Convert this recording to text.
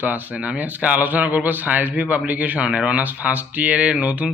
আছেন। আমি আজকে আলোচনা করব সায়েন্স ভি পাবলিকেশনের অনার্স ফার্স্ট ইয়ারের নতুন।